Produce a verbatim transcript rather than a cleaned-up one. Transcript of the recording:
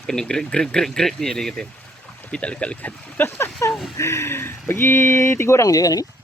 Kena gret gret gret gret ni dia kata. Tapi tak lekat-lekat. Pergi tiga orang je kan ni.